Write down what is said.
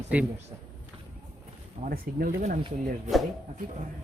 Team. আমার signal দেবেন, আমি চলে আসবো। ভাই।